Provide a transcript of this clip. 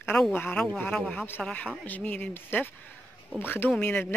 روعه روعه روعه بصراحة، جميلين بزاف ومخدومين البنات.